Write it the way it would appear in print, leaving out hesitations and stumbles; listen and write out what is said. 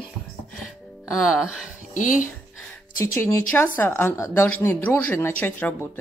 И в течение часа должны дрожжи начать работать.